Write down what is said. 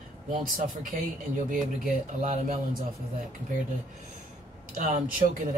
Won't suffocate, and you'll be able to get a lot of melons off of that compared to choking it.